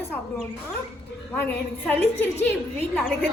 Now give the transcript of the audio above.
சாப்பிடுவோம்னா வாங்க, எனக்கு சளிச்சிருச்சு, வீட்டில் அழுக.